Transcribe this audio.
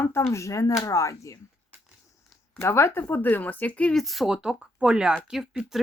Вже не раді. Давайте подивимось, який відсоток поляків підтримує.